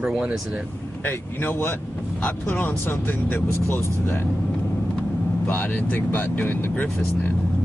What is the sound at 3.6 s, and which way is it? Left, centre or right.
Speech, left.